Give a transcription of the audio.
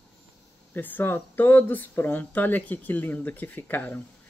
Pessoal, todos prontos. Olha aqui que lindo que ficaram.